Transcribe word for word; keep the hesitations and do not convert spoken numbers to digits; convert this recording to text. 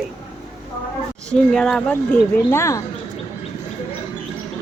সিঙ্গারা আবার দেবে না।